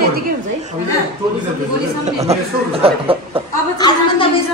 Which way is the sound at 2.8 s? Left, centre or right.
Centre.